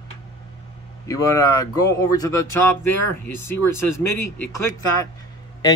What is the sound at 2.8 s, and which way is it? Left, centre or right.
Speech, left.